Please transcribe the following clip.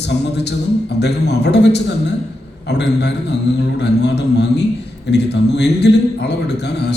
സമ്മതിച്ചതും അദ്ദേഹം അവിടെ വെച്ച് തന്നെ അവിടെ ഉണ്ടായിരുന്ന അംഗങ്ങളോട് അനുവാദം വാങ്ങി എനിക്ക് തന്നു. എങ്കിലും അളവെടുക്കാൻ.